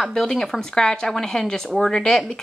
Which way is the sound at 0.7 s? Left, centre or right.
Centre.